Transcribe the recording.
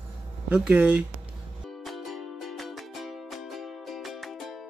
Okay.